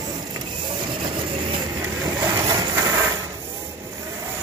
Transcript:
(no speech)